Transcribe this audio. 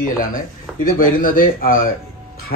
ആണ് ഇത് വരുന്നത്.